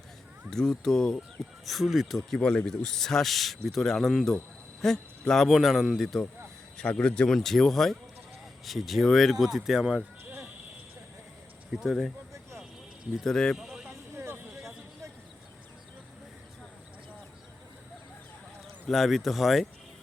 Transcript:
দ্রুত উৎফুল্লিত, কি বলে, উচ্ছ্বাস, ভিতরে আনন্দ, হ্যাঁ, প্লাবন আনন্দিত। সাগরের যেমন ঢেউ হয়, সেই ঢেউয়ের গতিতে আমার ভিতরে ভিতরে প্লাবিত হয়।